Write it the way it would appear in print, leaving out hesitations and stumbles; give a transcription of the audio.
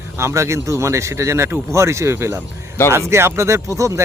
আমরা কিন্তু মানে সেটা যেন একটা উপহার হিসেবে পেলাম। দারুণ। আজকে আপনাদের প্রথম।